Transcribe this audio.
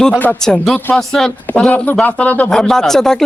দুধ পাচ্ছেন, দুধ পাচ্ছেন, তাহলে আপনার বাচ্চারা তো বাচ্চা থাকলে।